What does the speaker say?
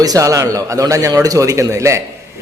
ചോദിച്ച ആളാണല്ലോ, അതുകൊണ്ടാണ് ഞങ്ങളോട് ചോദിക്കുന്നത് അല്ലേ?